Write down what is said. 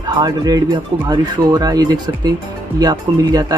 Heart rate भी आपको भारी शो हो रहा है, ये देख सकते हैं, ये आपको मिल जाता है।